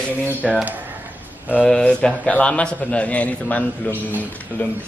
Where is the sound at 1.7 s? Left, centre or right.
Centre.